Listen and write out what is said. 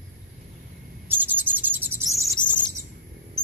(no speech)